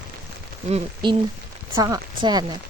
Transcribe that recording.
In Cene.